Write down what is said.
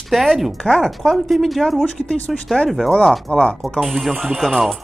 Estéreo. Cara, qual é o intermediário hoje que tem som estéreo, velho? Olha lá, olha lá. Vou colocar um vídeo aqui do canal.